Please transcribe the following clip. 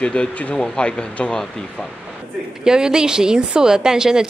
觉得眷村文化一个很重要的地方。由于历史因素而诞生的。